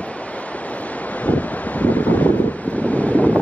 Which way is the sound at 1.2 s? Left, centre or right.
Left.